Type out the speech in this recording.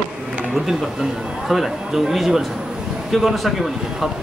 Vote दिनुपर्छ जनता सबैलाई जो इलिजिबल छ। त्यो गर्न सक्यो भने चाहिँ थप।